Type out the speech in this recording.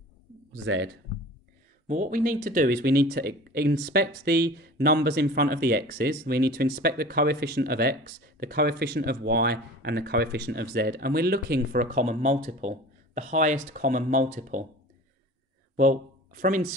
Z. Well, what we need to do is we need to inspect the numbers in front of the x's. We need to inspect the coefficient of x, the coefficient of y, and the coefficient of z. And we're looking for a common multiple, the highest common multiple. Well, from